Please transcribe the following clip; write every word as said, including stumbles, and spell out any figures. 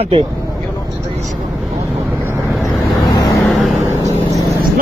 Yo no te estoy diciendo que te pongas.